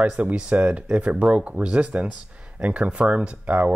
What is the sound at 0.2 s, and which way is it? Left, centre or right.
Speech, right.